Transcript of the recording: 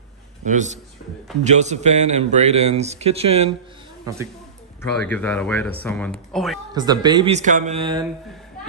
There's Josephine and Braden's kitchen. I have to probably give that away to someone. Oh wait, because the baby's coming.